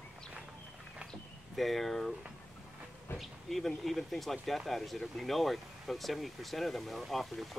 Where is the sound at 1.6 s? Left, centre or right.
Centre.